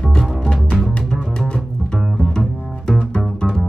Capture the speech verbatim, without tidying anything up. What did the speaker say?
(no speech)